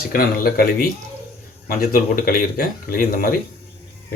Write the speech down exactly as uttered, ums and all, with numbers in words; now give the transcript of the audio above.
சிக்கனை நல்லா கழுவி மஞ்சத்தூள் போட்டு கழுவிருக்கேன். கழுவி இந்த மாதிரி.